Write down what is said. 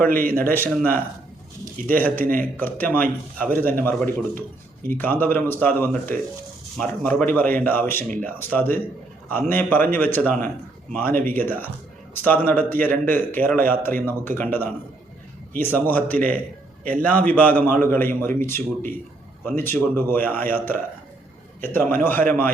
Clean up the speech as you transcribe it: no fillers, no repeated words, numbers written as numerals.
പള്ളി നടേശൻ എന്ന ഇദ്ദേഹത്തിന് കൃത്യമായി അവർ തന്നെ മറുപടി കൊടുത്തു. ഇനി കാന്തപുരം ഉസ്താദ് വന്നിട്ട് മറുപടി പറയേണ്ട ആവശ്യമില്ല. ഉസ്താദ് അന്നേ പറഞ്ഞു വെച്ചതാണ് മാനവികത. ഉസ്താദ് നടത്തിയ 2 കേരള യാത്രയും നമുക്ക് കണ്ടതാണ്. ഈ സമൂഹത്തിലെ എല്ലാ വിഭാഗം ആളുകളെയും ഒരുമിച്ച് കൂട്ടി ഒന്നിച്ചു കൊണ്ടുപോയ ആ യാത്ര എത്ര മനോഹരമായ.